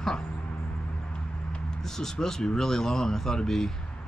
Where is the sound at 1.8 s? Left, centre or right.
Centre.